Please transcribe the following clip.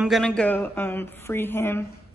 I'm gonna go free him.